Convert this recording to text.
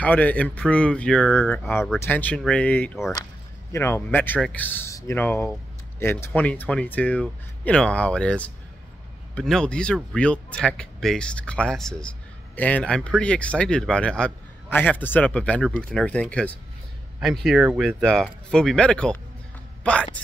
How to improve your retention rate or, you know, metrics, you know, in 2022, you know how it is. But no, these are real tech-based classes, and I'm pretty excited about it. I have to set up a vendor booth and everything because I'm here with Fobi Medical, but